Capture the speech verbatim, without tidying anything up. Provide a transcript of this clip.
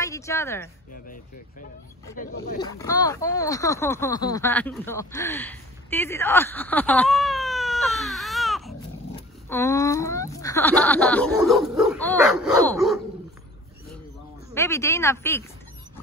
Each other. Yeah, they too excited. Oh, oh, Mando. This is oh. Oh. Oh, oh. Maybe they not fixed.